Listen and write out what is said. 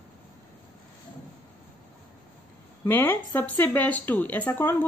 मैं सबसे बेस्ट हूँ, ऐसा कौन?